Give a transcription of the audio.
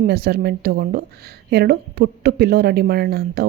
Measurement ತೊಗೊಂಡು ಎರಡು ಪುಟ್ಟು pillow ready ಮಾಡೋಣ ಅಂತ.